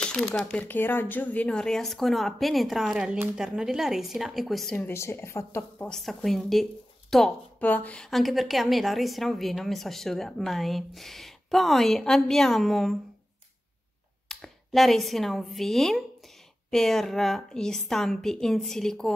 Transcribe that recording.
Asciuga perché i raggi UV non riescono a penetrare all'interno della resina e questo invece è fatto apposta, quindi top, anche perché a me la resina UV non mi si asciuga mai. Poi abbiamo la resina UV per gli stampi in silicone.